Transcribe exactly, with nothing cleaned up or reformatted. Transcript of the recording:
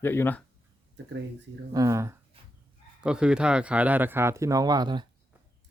เยอะอยู่นะ ตะเกรงสี่รอบ อ่า ก็คือถ้าขายได้ราคาที่น้องว่าเท่าไหร่